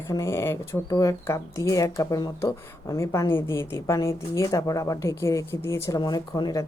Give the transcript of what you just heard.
এখানে ছোটো এক কাপ দিয়ে এক কাপের মতো আমি পানি দিয়ে দিই। পানি দিয়ে তারপর আবার ঢেকে রেখে দিয়েছিলাম অনেকক্ষণ। এটা।